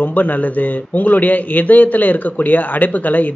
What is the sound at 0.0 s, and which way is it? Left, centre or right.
A man's voice, left.